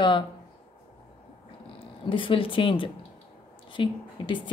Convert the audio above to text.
This will change. See, it is.